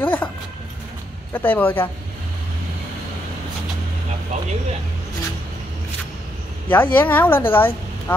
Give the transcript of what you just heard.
Dưới á. Cái T10 kìa. Lật cổ dưới á. Dở dán áo lên được rồi.